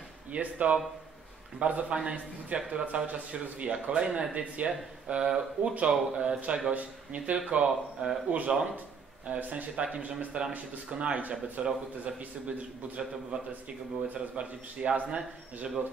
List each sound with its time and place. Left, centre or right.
0.3 s speech: right
6.7 s speech: right
7.5 s speech: right
8.3 s speech: right
9.9 s speech: right
14.0 s speech: right